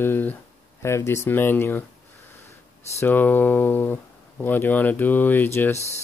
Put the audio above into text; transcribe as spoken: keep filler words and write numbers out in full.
have this menu. So what you wanna do is just